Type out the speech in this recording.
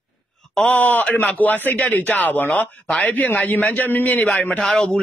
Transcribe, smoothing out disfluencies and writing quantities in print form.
အော်အဲ့ဒီမှာကိုကစိတ်ဓာတ်တွေကျပါပေါ့နော်။ဘာဖြစ်ငါရည်မှန်းချက်မြင့်မြင့်နေပါပြီမထားတော့ဘူး။